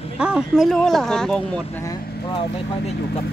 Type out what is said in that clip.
อ้าว ไม่รู้เหรอคะ คนงงหมดนะฮะ เพราะเราไม่ค่อยได้อยู่กับ